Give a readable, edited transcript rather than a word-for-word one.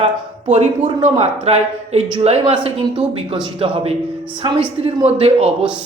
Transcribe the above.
পরিপূর্ণ মাত্রায় এই জুলাই মাসে কিন্তু বিকশিত হবে। স্বামী স্ত্রীর মধ্যে অবশ্যই।